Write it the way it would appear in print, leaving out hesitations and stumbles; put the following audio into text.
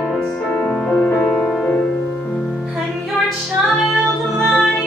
And your childlike